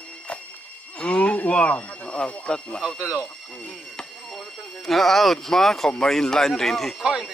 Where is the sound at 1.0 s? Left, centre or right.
Left.